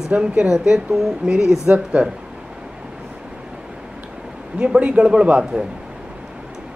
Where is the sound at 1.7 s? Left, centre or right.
Right.